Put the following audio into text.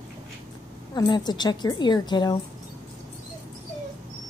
I'm gonna have to check your ear, kiddo.